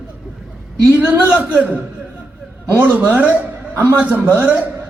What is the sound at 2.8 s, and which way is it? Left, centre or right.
Speech, right.